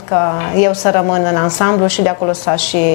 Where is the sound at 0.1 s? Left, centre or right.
Left.